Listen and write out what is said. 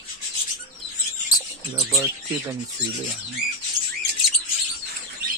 เลิฟเบิร์ดที่เป็นสีเหลือง